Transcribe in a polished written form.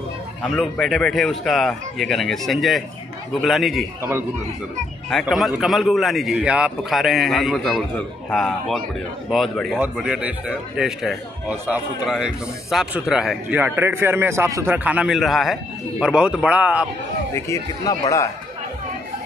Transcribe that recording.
हम लोग बैठे बैठे उसका ये करेंगे। संजय गुगलानी जी, कमल गुगलानी सर। हैं, कमल गुगलानी जी, क्या आप खा रहे हैं? राजमा चावल सर। हाँ, बहुत बढ़िया, बहुत बढ़िया, बहुत बढ़िया टेस्ट है, टेस्ट है और साफ सुथरा है एकदम, साफ सुथरा है जी हाँ। ट्रेड फेयर में साफ सुथरा खाना मिल रहा है और बहुत बड़ा, आप देखिए कितना बड़ा है।